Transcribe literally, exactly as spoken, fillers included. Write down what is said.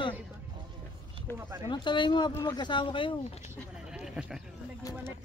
Samantalahin mo habang mag-asawa kayo.